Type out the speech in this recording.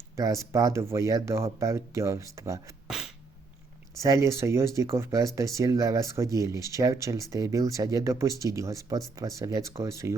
К распаду военного партнерства. Цели союзников просто сильно расходились. Черчилль стремился не допустить господства Советского Союза.